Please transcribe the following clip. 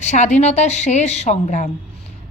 স্বাধীনতার শেষ সংগ্রাম।